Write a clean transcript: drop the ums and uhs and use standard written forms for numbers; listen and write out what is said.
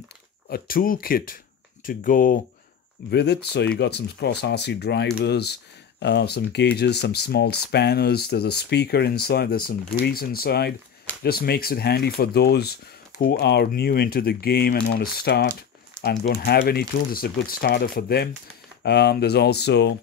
A toolkit to go with it. So you got some CrossRC drivers, some gauges, some small spanners. There's a speaker inside. There's some grease inside. Just makes it handy for those who are new into the game and want to start and don't have any tools. It's a good starter for them. There's also